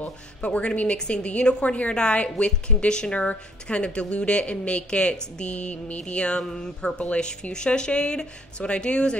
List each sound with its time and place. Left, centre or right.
0.0 s a woman's voice: left; by 7.0 s centre
7.0 s a woman's voice: left